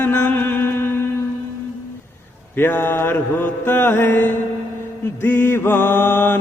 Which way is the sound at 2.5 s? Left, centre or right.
Left.